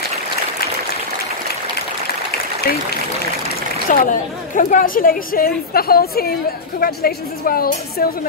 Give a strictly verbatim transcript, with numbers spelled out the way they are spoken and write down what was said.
Charlotte, congratulations. The whole team, congratulations as well. Silver.